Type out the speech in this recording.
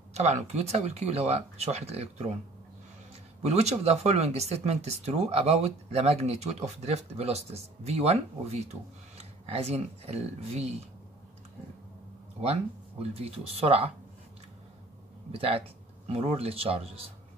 طبعا ال Q تساوي ال Q اللي هو شحنة الإلكترون. Which of the following statement is true about the magnitude of drift velocities V1 و V2؟ عايزين ال V1 وال V2، السرعة بتاعت مرور ال charges.